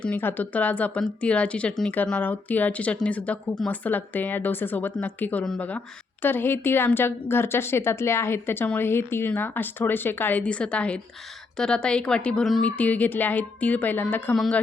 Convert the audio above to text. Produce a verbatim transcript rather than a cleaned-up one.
चटणी खातो, तर आज आपण तिळाची चटणी करणार आहोत. तिळाची चटणीसुद्धा खूप मस्त लागते या डोस्यासोबत, नक्की करून बघा. तर हे तीळ आमच्या घरच्या शेतातले आहेत, त्याच्यामुळे हे तीळ ना असे थोडेसे काळे दिसत आहेत. तर आता एक वाटी भरून मी तीळ घेतले आहेत. तीळ पहिल्यांदा खमंग.